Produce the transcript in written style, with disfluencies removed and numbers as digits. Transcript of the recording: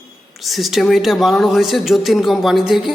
সিস্টেমে এটা বানানো হয়েছে যতীন কোম্পানি থেকে।